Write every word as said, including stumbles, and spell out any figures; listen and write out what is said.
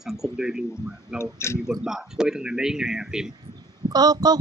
สังคมโดยรวมอะเราจะมีบทบาทช่วยตรงนั้นได้ยังไงอะปิ๋ม ก็ก็